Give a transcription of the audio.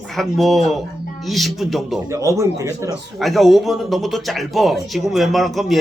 한 뭐 20분 정도. 근데 5분이면 되겠더라고. 아, 그러니까 5분은 너무 또 짧어. 지금 웬만한 건.